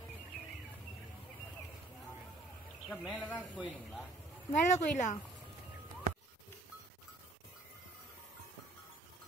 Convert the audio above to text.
மேலதான் கோயிலுங்களா? மேல கோயிலா?